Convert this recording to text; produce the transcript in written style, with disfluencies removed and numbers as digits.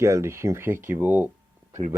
Geldi şimşek gibi o türbe.